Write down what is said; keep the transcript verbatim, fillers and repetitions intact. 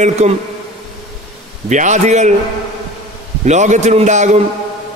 കേൾക്കും, വ്യാധികൾ ലോകത്തിലുണ്ടാകും.